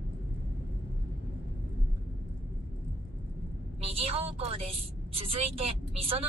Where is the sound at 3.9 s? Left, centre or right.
Right.